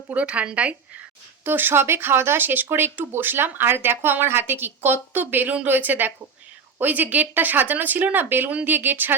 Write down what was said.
পুরো ঠান্ডায়। তো সবে খাওয়া দাওয়া শেষ করে একটু বসলাম, আর দেখো আমার হাতে কি কত বেলুন রয়েছে। দেখো ওই যে গেটটা সাজানো ছিল না, বেলুন দিয়ে গেট।